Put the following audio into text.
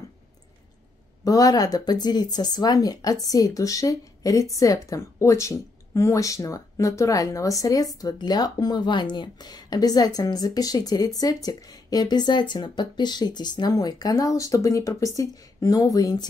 Была рада поделиться с вами от всей души рецептом очень мощного натурального средства для умывания. Обязательно запишите рецептик и обязательно подпишитесь на мой канал, чтобы не пропустить новые интересные.